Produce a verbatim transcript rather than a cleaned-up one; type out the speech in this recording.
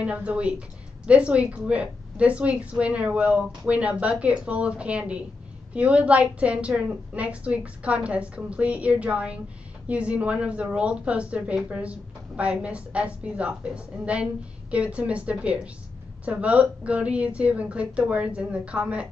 Of the week. This week, this week's winner will win a bucket full of candy. If you would like to enter next week's contest, complete your drawing using one of the rolled poster papers by Miss Espy's office, and then give it to Mister Pierce. To vote, go to YouTube and click the words in the comment.